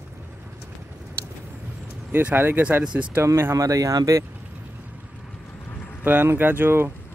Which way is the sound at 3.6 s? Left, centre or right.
Right.